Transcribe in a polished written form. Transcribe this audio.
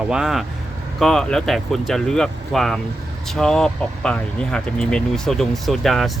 ว่า ก็แล้วแต่คนจะเลือกความชอบออกไปนี่ค่ะจะมีเมนูโซดงโซดา